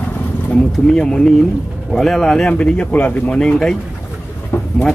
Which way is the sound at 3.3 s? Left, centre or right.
Centre.